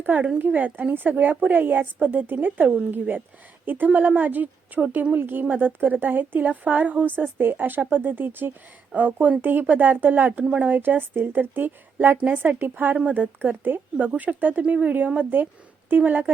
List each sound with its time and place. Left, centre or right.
0.0 s a woman's voice: right